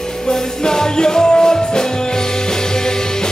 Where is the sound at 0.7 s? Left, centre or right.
Left.